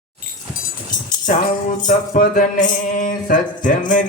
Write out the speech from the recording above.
చావు తప్పదనే సత్యమె.